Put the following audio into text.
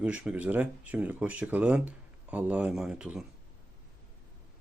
Görüşmek üzere. Şimdilik hoşça kalın. Allah'a emanet olun.